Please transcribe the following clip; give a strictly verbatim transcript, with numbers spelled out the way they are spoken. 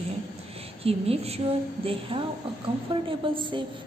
He makes sure they have a comfortable, safe.